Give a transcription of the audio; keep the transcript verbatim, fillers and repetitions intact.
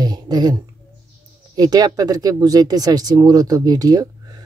দেখেন, এটাই আপনাদেরকে বুঝাইতে চাইছি মূলত ভিডিও।